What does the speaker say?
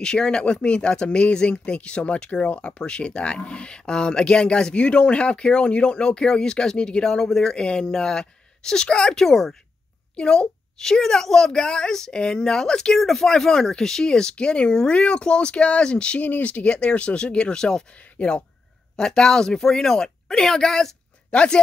You sharing that with me. That's amazing. Thank you so much, girl. I appreciate that. Again, guys, if you don't have Carol and you don't know Carol, you guys need to get on over there and subscribe to her. You know, share that love, guys. And let's get her to 500 because she is getting real close, guys, and she needs to get there so she'll get herself, you know, that 1,000 before you know it. But anyhow, guys, that's it.